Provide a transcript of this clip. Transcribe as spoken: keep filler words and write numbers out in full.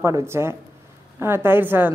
சாப்பாடு வச்சேன். தயிர் சாதம்.